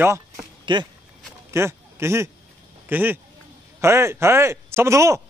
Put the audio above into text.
က့ၤ က့ၤ က့ၤဟံၣ် က့ၤဟံၣ်, ဟဲ ဟဲ စီၤမသူ.